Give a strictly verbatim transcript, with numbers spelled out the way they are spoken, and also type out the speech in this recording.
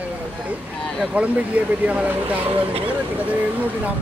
இப்படி கொழம்பு பற்றி அவங்களுக்கு அறுபது பேர், கிட்டத்தட்ட எழுநூற்றி நாற்பது.